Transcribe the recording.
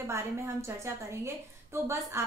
बारे में हम चर्चा करेंगे। तो बस।